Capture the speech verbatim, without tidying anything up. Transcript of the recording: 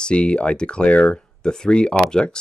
See, I declare the three objects.